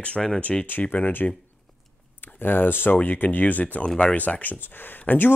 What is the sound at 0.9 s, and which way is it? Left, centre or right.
Speech, left.